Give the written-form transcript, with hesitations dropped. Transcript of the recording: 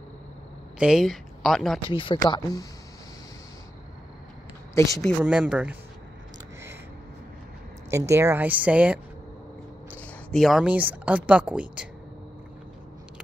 They ought not to be forgotten. They should be remembered. And dare I say it, the armies of buckwheat.